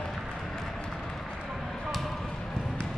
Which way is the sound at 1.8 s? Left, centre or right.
Centre.